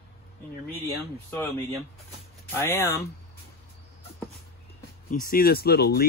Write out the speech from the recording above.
In your medium, your soil medium, you see this little leaf.